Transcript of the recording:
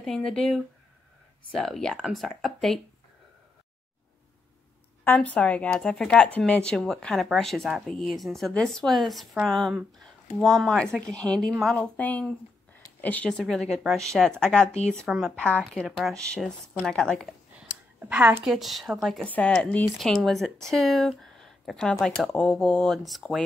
Thing to do. So yeah, I'm sorry. Update. I'm sorry guys, I forgot to mention what kind of brushes I'll be using. So this was from Walmart. It's like a handy model thing. It's just a really good brush set. I got these from a packet of brushes when I got like a package of like a set. And these came, was it two? They're kind of like an oval and square.